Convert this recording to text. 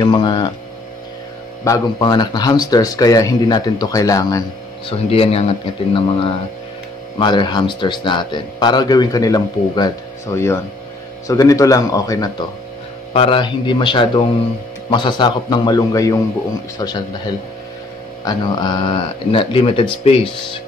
Yung mga bagong panganak na hamsters, kaya hindi natin to kailangan. So hindi yan ngangat-ngatin ng mga mother hamsters natin para gawin kanilang pugad. So yon. So ganito lang, okay na to. Para hindi masyadong masasakop ng malunggay yung buong storage natin dahil limited space.